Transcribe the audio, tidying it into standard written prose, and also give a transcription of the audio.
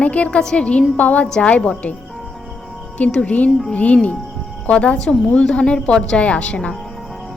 অনেকের কাছে ঋণ পাওয়া যায় বটে, কিন্তু ঋণ ঋণই, কদাচ মূলধনের পর্যায়ে আসে না।